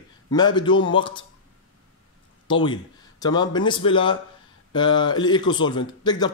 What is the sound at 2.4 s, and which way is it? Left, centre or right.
Speech, centre.